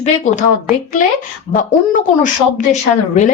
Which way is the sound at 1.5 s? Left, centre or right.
Left.